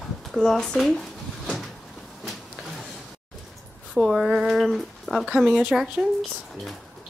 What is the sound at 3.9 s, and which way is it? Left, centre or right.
Speech, centre.